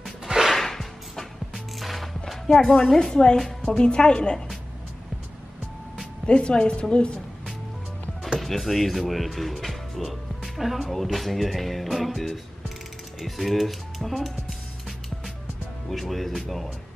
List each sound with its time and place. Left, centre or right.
0.0 s music: centre
0.5 s music: centre
2.7 s a woman's voice: centre
6.2 s speech: left
8.4 s speech: centre
15.9 s speech: centre